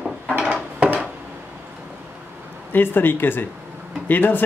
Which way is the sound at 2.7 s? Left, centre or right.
Left.